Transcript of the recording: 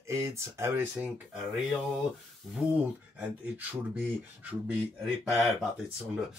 It's everything real wood, and it should be repaired, but it's on the